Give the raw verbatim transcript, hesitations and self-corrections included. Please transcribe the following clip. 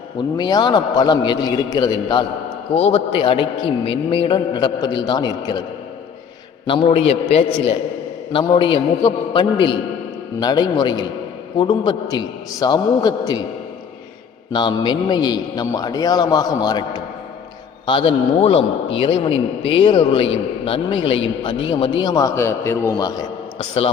உண்மையான பலம் எதில் இருக்கிறது என்றால் கோபத்தை அடக்கி மென்மையுடன் நடப்பதில் தான் இருக்கிறது. நம்மளுடைய பேச்சில், நம்மளுடைய முகப்பண்பில், நடைமுறையில், குடும்பத்தில், சமூகத்தில் நாம் மென்மையை நம் அடையாளமாக மாறட்டும். அதன் மூலம் இறைவனின் பேரருளையும் நன்மைகளையும் அதிகம் அதிகமாக பெறுவோமாக. அஸ்ஸலாம்.